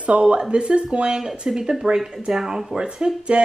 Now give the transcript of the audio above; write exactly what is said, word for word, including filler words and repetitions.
So this is going to be the breakdown for today.